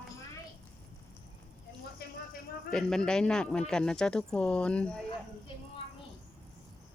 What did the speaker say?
เป๋นบันไดนาคเหมือนกั๋นนะเจ้าทุกคน